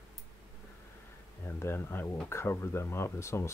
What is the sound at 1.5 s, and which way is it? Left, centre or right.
Speech, left.